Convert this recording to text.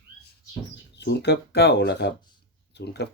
0 กับ 9 ล่ะครับ 0 กับ